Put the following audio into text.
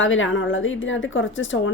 ാണുള്ളത്. ഇതിനകത്ത് കുറച്ച് സ്റ്റോൺ.